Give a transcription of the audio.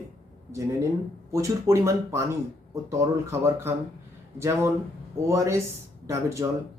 জেনে নিন। প্রচুর পরিমাণ পানি ও তরল খাবার খান, যেমন ORS, ডাবের জল।